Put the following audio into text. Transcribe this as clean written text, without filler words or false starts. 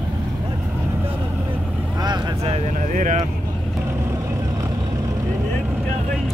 هغه ځای دی نادره.